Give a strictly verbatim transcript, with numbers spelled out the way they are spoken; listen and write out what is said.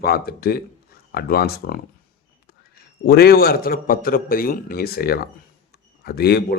பார்த்துட்டு அட்வான்ஸ் பண்ணணும். ஒரே வாரத்தில் பத்திரப்பதிவும் நீங்கள் செய்யலாம். அதே போல்.